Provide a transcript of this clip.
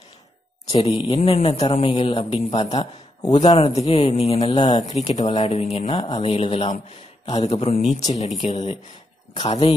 சரி, என்னென்ன திறமைகள் அப்படின்னு பார்த்தா, உதாரணத்துக்கு நீங்கள் நல்லா கிரிக்கெட் விளையாடுவீங்கன்னா அதை எழுதலாம். அதுக்கப்புறம் நீச்சல் அடிக்கிறது, கதை.